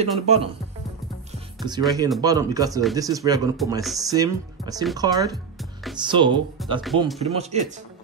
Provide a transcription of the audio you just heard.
On the bottom, you can see right here in the bottom, because this is where I'm going to put my SIM card. So that's boom, pretty much it.